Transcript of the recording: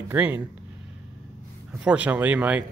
Green. Unfortunately, my